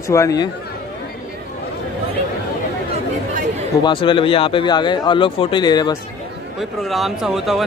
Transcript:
हुआ नहीं है। वो बांसुरी वाले भैया यहाँ पे भी आ गए और लोग फोटो ही ले रहे हैं बस, कोई प्रोग्राम सा होता हुआ।